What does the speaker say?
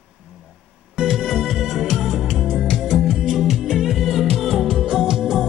Ну да.